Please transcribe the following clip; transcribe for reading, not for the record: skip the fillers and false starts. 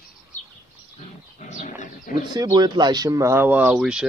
وتسيبه يطلع يشم هوا.